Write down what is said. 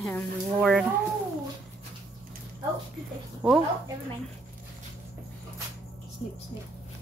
Him, Lord. Oh, Whoa. Oh, never mind. Snoop, snoop.